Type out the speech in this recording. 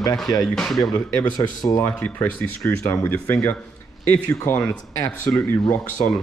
Back here, you should be able to ever so slightly press these screws down with your finger. If you can't and it's absolutely rock solid.